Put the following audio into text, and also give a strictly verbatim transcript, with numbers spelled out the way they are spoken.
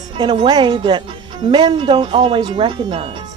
In a way that men don't always recognize.